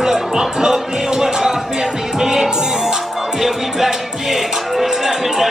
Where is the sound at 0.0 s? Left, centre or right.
Centre.